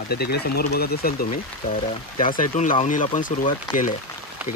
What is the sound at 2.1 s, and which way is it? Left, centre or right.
Speech, centre.